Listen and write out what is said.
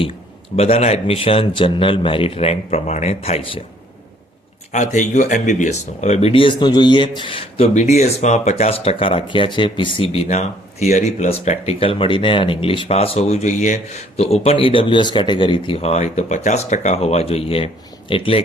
બધાના admission general merit rank પ્રમાણે થાય છે. આ થઈ ગયું એમબીબીએસનું. હવે બીડીએસનું જોઈએ તો બીડીએસમાં 50% રાખ્યા છે પીસીબીના, theory plus practical મળીને, અને ઇંગ્લિશ પાસ હોવું જોઈએ. તો ઓપન ઈડબ્લ્યુએસ કેટેગરીથી હોય તો 50% હોવા જોઈએ, એટલે.